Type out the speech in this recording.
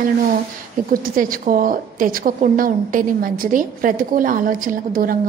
గుర్తు తెచ్చుకోకుండా ఉంటేనే మంచిది. ప్రతికూల ఆలోచనలకు దూరంగా.